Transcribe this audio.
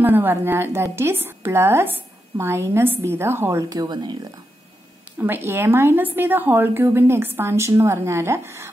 എന്ന് പറഞ്ഞാൽ that is plus minus b the whole cube എന്ന് എഴുതുക. അപ്പൊ a minus b the whole ക്യൂബിന്റെ expansion എന്ന് പറഞ്ഞാൽ